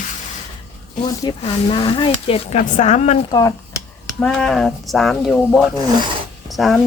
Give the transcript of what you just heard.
งวดที่ผ่านมาให้ 7 กับ 3 มันกอดมา 3 อยู่บน 3